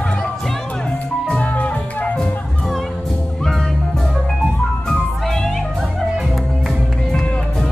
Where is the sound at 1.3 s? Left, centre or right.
Left.